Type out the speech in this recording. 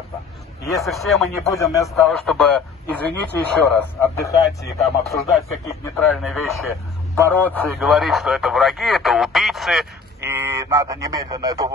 Если все мы не будем вместо того, чтобы, извините еще раз, отдыхать и там обсуждать какие-то нейтральные вещи, бороться и говорить, что это враги, это убийцы, и надо немедленно эту